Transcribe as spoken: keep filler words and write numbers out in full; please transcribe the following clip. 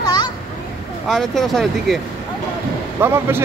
Ahora este no sale el ticket. Vamos a ver si.